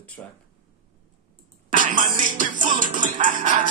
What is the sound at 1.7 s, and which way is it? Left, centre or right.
Music, right.